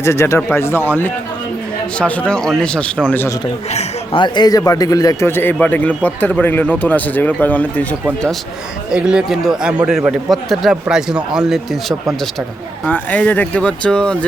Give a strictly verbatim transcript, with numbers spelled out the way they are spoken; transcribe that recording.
যেটার price only সাতশো টাকা, অনলি সাতশো টাকা, অনলি সাতশো টাকা। আর এই যে বাটিগুলি দেখতে পাচ্ছি, এই বাটিগুলো প্রত্যেকটা বাটিগুলো নতুন আসে, যেগুলো প্রাইস অনলি তিনশো পঞ্চাশ। এগুলো কিন্তু এমব্রয়ডারি বাটি, প্রত্যেকটা প্রাইস কিন্তু অনলি তিনশো পঞ্চাশ টাকা। এই যে দেখতে পাচ্ছ যে।